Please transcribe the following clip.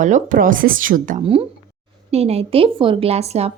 Process చూద్దాము. నేనైతే 4 గ్లాసుల.